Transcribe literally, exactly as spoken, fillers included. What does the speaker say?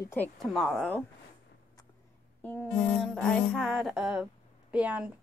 To take tomorrow. And I had a band.